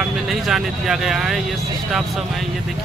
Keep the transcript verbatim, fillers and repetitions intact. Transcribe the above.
में नहीं जाने दिया गया है। ये स्टाफ सब हैं, ये देखिए।